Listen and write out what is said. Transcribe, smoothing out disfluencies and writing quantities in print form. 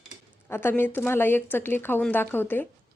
आता मी तुम्हाला एक चकली खाऊन दाखवते.